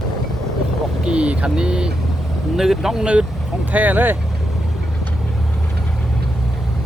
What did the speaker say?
ร็อกกี้คันนี้ หนืดน้องหนืดของแท้เลย